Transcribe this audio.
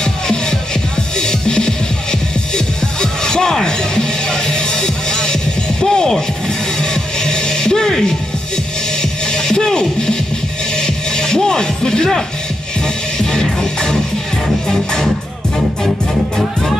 5, 4, 3, 2, 1. Switch it up.